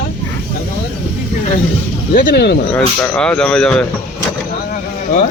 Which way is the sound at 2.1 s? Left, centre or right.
Left.